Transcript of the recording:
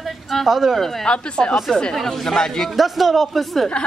Other. Opposite. Opposite. The magic. That's not opposite.